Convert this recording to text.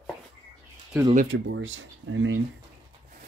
Through the lifter bores, I mean.